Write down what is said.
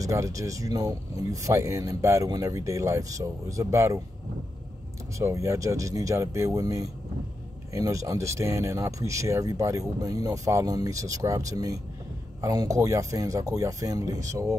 Gotta just, you know, when you fighting and battling everyday life. So it's a battle. So y'all just need y'all to bear with me. You know, just understand, and I appreciate everybody who been, you know, following me, subscribe to me. I don't call y'all fans, I call y'all family. So all